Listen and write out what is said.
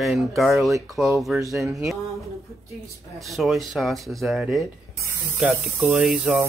And garlic clovers in here. I'm gonna put these back. Soy sauce is added. Got the glaze all